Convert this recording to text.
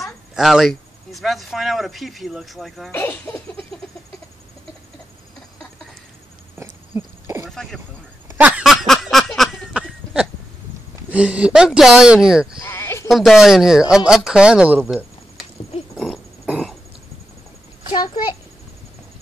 Allie. He's about to find out what a pee-pee looks like, though. What if I get a boner? I'm dying here. I'm dying here. I'm crying a little bit. Chocolate.